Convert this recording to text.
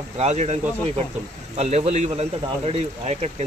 Draw చేయడం కోసం ఇవి పెడతాం. ఆ లెవెల్ ఇవ్వాలంటే ఆల్రెడీ ఆయకట్టు.